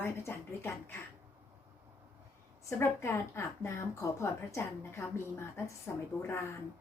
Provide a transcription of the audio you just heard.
ว้พระจันทร์ด้วยกันค่ะ สำหรับการอาบน้ำขอพรพระจันทร์นะคะ มีมาตั้งแต่สมัยโบราณ